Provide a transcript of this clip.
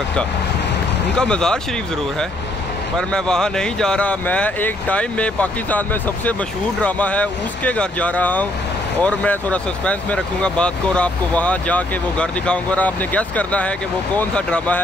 सकता। उनका मज़ार शरीफ ज़रूर है, पर मैं वहाँ नहीं जा रहा। मैं एक टाइम में पाकिस्तान में सबसे मशहूर ड्रामा है उसके घर जा रहा हूँ और मैं थोड़ा सस्पेंस में रखूँगा बात को और आपको वहाँ जाके वो घर दिखाऊँगा और आपने गेस करना है कि वो कौन सा ड्रामा है।